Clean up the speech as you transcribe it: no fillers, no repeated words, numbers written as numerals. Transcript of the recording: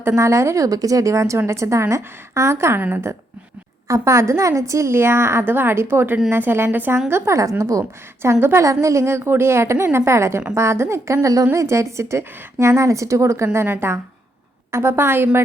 4000 രൂപയ്ക്ക് ചെടി വാങ്ങിച്ചു കൊണ്ടുവച്ചതാണ് ആ കാണണത്. അപ്പോൾ അത് നനച്ചില്ല, അത് വാടിപ്പോയിട്ടുണ്ടെന്ന് വെച്ചാൽ എന്റെ ചങ്ക് പിളർന്നു പോവും. ചങ്ക് പിളർന്നില്ലെങ്കിൽ കൂടി ഏട്ടൻ എന്നെ പിളരും. അപ്പോൾ അത് നിൽക്കണ്ടല്ലോ എന്ന് വിചാരിച്ചിട്ട് ഞാൻ നനച്ചിട്ട് കൊടുക്കുന്നതാണ് കേട്ടോ. അപ്പോൾ പായുമ്പോൾ.